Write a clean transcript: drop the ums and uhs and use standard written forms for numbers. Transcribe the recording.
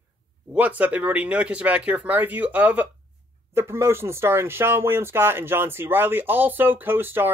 What's up, everybody? Noah Kisser back here for my review of The Promotion, starring Seann William Scott and John C. Reilly, also co-starring